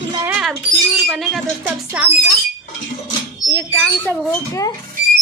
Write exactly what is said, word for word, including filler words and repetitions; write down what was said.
है। अब खीर उर बनेगा दोस्तों। अब शाम का ये काम सब हो के।